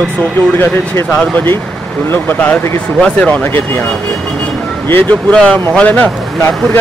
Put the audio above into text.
लोग सो के उठ गए थे 6-7 बजे, तो उन लोग बता रहे थे कि सुबह से रौनकें थी यहाँ पे। ये जो पूरा माहौल है ना नागपुर का।